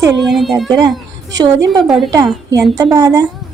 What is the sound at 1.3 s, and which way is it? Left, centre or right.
A woman's voice, centre.